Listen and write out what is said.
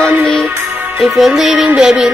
Lonely. If you're leaving, baby.